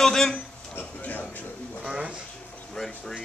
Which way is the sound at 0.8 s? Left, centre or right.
Left.